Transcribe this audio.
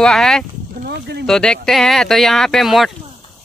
हुआ है, तो देखते हैं। तो यहाँ पे।